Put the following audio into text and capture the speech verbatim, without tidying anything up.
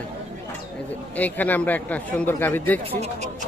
এই যে এইখানে আমরা একটা সুন্দর গাভী দেখছি।